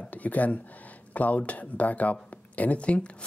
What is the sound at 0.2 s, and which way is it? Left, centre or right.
Speech, left.